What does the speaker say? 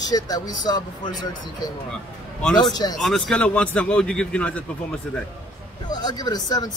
Shit that we saw before Zirkzee came on. No chance. On a scale of 1 to 10, what would you give United's performance today? You know what, I'll give it a 7.